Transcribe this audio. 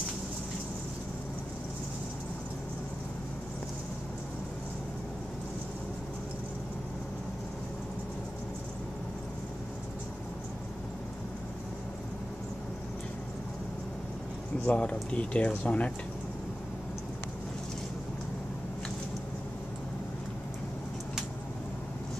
A lot of details on it.